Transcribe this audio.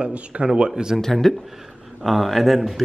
That was kind of what is intended. And then